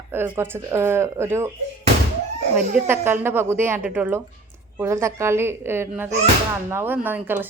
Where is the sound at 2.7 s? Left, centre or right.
Centre.